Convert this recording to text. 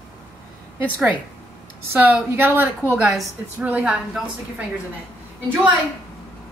It's great. So you got to let it cool, guys. It's really hot, and don't stick your fingers in it. Enjoy!